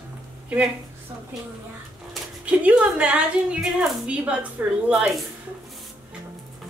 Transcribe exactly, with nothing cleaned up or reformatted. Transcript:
Come here. Something, yeah. Can you imagine? You're gonna have V-Bucks for life.